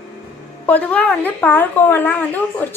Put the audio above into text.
பொதுவாக வந்து பால்கோவாலாம் வந்து ஒரு